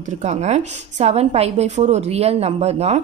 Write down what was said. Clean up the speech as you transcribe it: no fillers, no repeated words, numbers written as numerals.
கொடுத்துருக்காங்க. 7 pi by 4 ஒரு real number தான்.